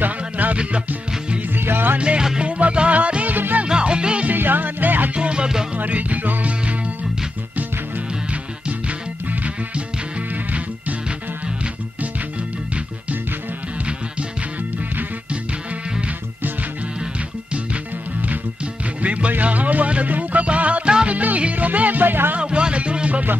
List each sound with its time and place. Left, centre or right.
0.0 s music: right
0.6 s music: right
1.5 s music: right
2.0 s music: right
3.6 s music: right
4.4 s music: right
5.1 s music: right
5.8 s music: right
8.3 s music: right
19.0 s music: right
22.4 s music: right